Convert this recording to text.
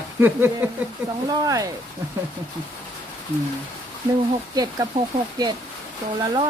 200 167 กับ 667 ตัวละ